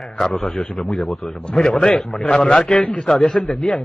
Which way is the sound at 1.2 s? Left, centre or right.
Centre.